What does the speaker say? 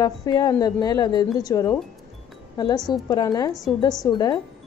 ஃப்ளஃபியாக அந்த மேலே அந்த எந்திரிச்சு வரும். நல்லா சூப்பரான சுட சுட.